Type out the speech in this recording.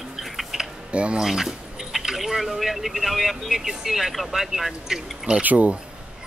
Yeah, man. The world we are living in, we have to make it seem like a bad man thing. That's true.